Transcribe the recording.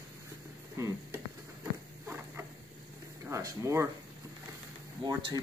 Gosh, more tape.